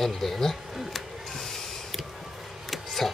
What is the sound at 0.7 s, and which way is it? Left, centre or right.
Speech, centre.